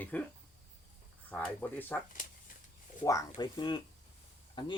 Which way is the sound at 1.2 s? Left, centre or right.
Centre.